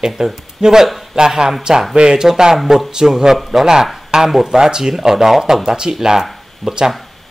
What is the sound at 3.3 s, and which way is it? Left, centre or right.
Speech, centre.